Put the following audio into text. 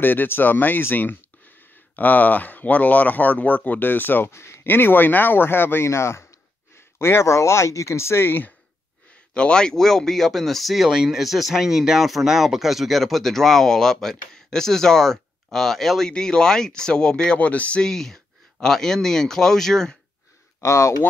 It's amazing what a lot of hard work will do. So anyway, now we're having, we have our light. You can see the light will be up in the ceiling. It's just hanging down for now because we got to put the drywall up. But this is our LED light, so we'll be able to see in the enclosure.